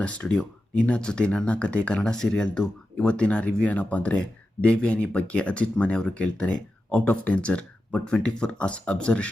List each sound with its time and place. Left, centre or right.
0.0 s speech: centre
2.0 s speech: centre